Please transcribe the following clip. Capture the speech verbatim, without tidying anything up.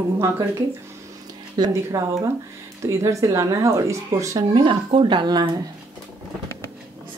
घुमा करके दिख रहा होगा, तो इधर से लाना है और इस पोर्शन में आपको डालना है।